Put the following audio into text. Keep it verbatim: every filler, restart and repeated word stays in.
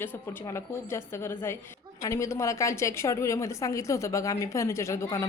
सपोर्टची मला खूप जास्त गरज आहे. आणि मी तुम्हाला कालच्या एक शॉर्ट व्हिडिओमध्ये सांगितलं होतं बघा, आम्ही फर्निचरच्या दुकानामध्ये.